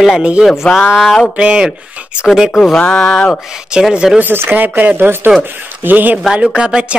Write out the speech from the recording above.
नहीं है। वाह फ्रेंड, इसको देखो, वाह। चैनल जरूर सब्सक्राइब करें दोस्तों। ये है भालू का बच्चा।